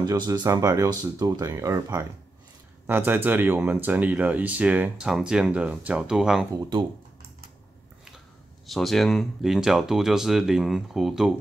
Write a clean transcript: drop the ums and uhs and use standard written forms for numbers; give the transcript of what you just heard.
就是360度等于2派。那在这里我们整理了一些常见的角度和弧度。首先，零角度就是零弧度。